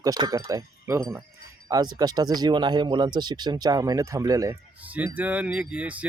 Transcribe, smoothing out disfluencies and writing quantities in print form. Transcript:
कष्ट करताय, बरोबर ना? आज कष्टाचं जीवन आहे, मुलांचं शिक्षण 4 महिने थांबलेलं आहे. सीजन एक.